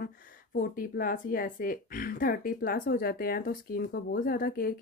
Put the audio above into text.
40+ या ऐसे 30+ हो जाते हैं तो स्किन को बहुत ज़्यादा केयर।